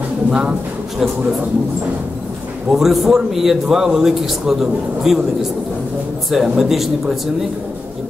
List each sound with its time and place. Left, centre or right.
0.3 s speech: centre
2.7 s a man's voice: centre
6.3 s a man's voice: centre